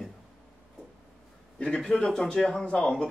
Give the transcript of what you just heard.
이렇게 필요적 정치 항상 언급.